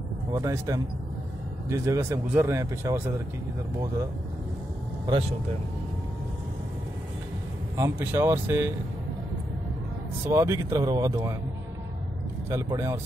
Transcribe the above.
वरना इस टाइम जिस जगह से हम गुज़र रहे हैं पेशावर सदर की, इधर बहुत ज़्यादा रश होता है। हम पेशावर से स्वाबी की तरफ रवाना हुए हैं, चल पड़े हैं और।